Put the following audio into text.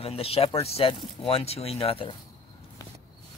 The shepherds said one to another.